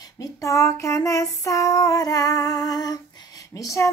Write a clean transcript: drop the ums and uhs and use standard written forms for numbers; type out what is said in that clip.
Me toca nessa hora, me chama.